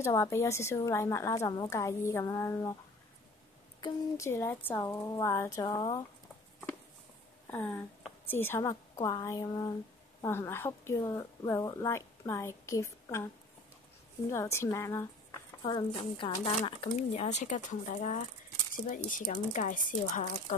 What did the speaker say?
就話俾咗少少禮物啦，就唔好介意咁樣咯。跟住咧就話咗自醜勿怪咁樣，同埋 Hope you will like my gift 啦，咁就簽名啦。好，咁簡單啦。咁而家即刻同大家事不宜遲咁介紹下個。